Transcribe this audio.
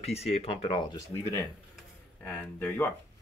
PCA pump at all. Just leave it in. And there you are.